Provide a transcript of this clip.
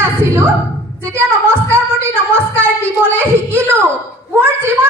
আছিলো, যেতিয়া নমস্কাৰ প্ৰতি নমস্কাৰ দিবলৈ শিকিলো, মোৰ জীৱন।